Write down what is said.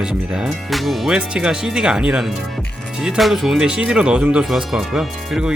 입니다. 그리고 OST가 CD가 아니라는 점. 디지털도 좋은데 CD로 넣어주면 더 좋았을 것 같고요. 그리고.